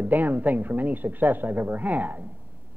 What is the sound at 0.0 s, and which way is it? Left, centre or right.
A woman's voice, right.